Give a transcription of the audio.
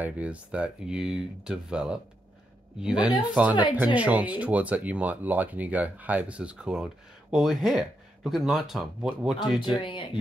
Behaviors that you develop. You then find a penchant towards that you might like, and you go, hey, this is cool. Well, we're here. Look at nighttime. What do you do?